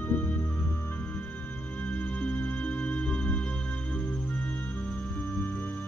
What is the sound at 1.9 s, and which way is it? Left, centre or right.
Music, left.